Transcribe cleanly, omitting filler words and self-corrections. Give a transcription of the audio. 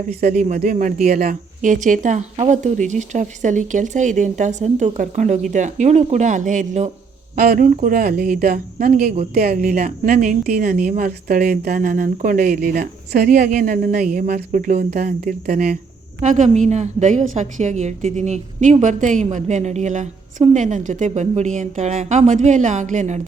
ಆಫೀಸಲ್ಲಿ ಮದುವೆ ಮಾಡ್ದಿಯಲ್ಲ. ಏ ಚೇತಾ, ಅವತ್ತು ರಿಜಿಸ್ಟರ್ ಆಫೀಸಲ್ಲಿ ಕೆಲಸ ಇದೆ ಅಂತ ಸಂತು ಕರ್ಕೊಂಡೋಗಿದ್ದ. ಇವಳು ಕೂಡ ಅಲ್ಲೇ ಇದ್ಲು, ಅರುಣ್ ಕೂಡ ಅಲ್ಲೇ ಇದ್ದ. ನನಗೆ ಗೊತ್ತೇ ಆಗಲಿಲ್ಲ. ನನ್ನ ಹೆಂಡ್ತಿ ನಾನು ಏಮಾರಿಸ್ತಾಳೆ ಅಂತ ನಾನು ಅನ್ಕೊಂಡೇ ಇರಲಿಲ್ಲ. ಸರಿಯಾಗಿ ನನ್ನನ್ನು ಏಮಾರಿಸ್ಬಿಟ್ಲು ಅಂತ ಅಂತಿರ್ತಾನೆ. ಆಗ ಮೀನಾ, ದೈವ ಸಾಕ್ಷಿಯಾಗಿ ಹೇಳ್ತಿದ್ದೀನಿ, ನೀವು ಬರ್ದೆ ಈ ಮದುವೆ ನಡೆಯಲ್ಲ, ಸುಮ್ಮನೆ ನನ್ನ ಜೊತೆ ಬಂದ್ಬಿಡಿ ಅಂತಾಳೆ. ಆ ಮದುವೆ ಎಲ್ಲ ಆಗಲೇ ನಡೆದು.